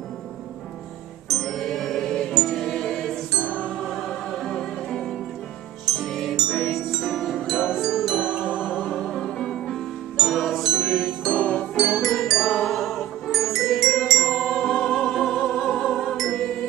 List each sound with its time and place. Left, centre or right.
1.4 s music: centre
3.3 s music: left
4.1 s music: centre
6.3 s music: centre
7.1 s music: centre
7.4 s music: centre
8.3 s music: centre
9.1 s music: centre
10.1 s music: centre
11.3 s music: left
11.7 s music: centre